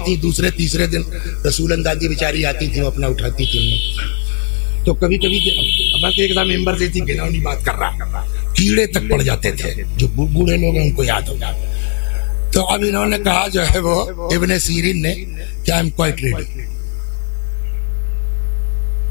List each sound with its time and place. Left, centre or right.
0.0 s a man's voice: centre
8.5 s a man's voice: centre